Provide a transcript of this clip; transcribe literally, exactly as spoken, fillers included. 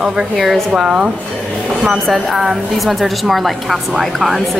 Over here as well. Mom said um, these ones are just more like castle icons, so